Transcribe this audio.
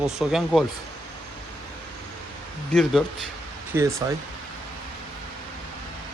Volkswagen Golf 1.4 TSI.